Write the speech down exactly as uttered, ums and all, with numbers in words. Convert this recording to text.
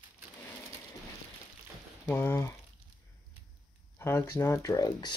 Wow. Hugs, not drugs.